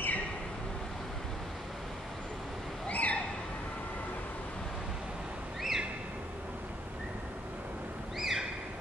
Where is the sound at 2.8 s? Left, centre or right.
Left.